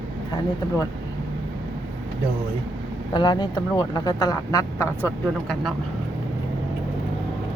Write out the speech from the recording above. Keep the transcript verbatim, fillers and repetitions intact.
สถานีตำรวจ โดย ตลาดนี้ตำรวจแล้วก็ตลาดนัดตลาดสดอยู่นำกันเนาะ.